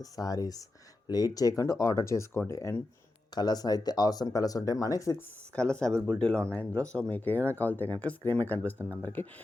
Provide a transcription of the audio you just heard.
Saris. Late చేయకుండా order చేసుకోండి. And colours అయితే అవసరం కలర్స్ ఉంటాయి. మనకి 6 కలర్స్ అవైలబిలిటీలో ఉన్నాయి ఇందులో. సో మీకు ఏమైనా కావాలంటే కనుక స్క్రీన్ మీద కనిపిస్తున్న నెంబర్కి.